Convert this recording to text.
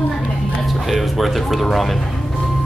It's okay, it was worth it for the ramen.